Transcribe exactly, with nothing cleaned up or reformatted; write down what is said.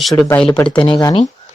పురుషుడు బయలుపడితేనే గాని.